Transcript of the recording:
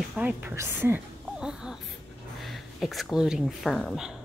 5% off, excluding firm.